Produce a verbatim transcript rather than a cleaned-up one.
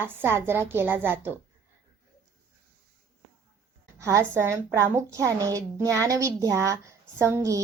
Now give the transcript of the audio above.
साजरा केला जातो. हा सण प्रामुख्याने ज्ञानविद्या, संगीत.